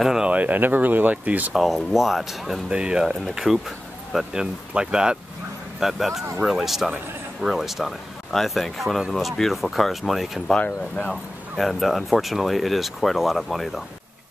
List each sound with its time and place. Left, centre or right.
0.0 s speech: centre
0.3 s speech: right
1.5 s speech: centre
2.7 s speech: centre
5.8 s speech: centre
11.5 s speech: centre